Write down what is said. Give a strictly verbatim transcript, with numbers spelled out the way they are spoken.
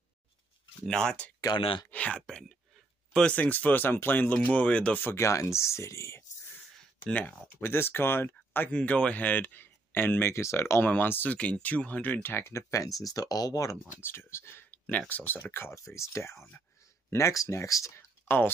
Not gonna happen. First things first, I'm playing Lemuria the Forgotten City. Now, with this card, I can go ahead and make it so that all my monsters gain two hundred attack and defense since they're all water monsters. Next, I'll set a card face down. Next, next, I'll